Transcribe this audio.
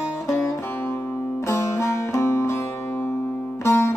(no speech)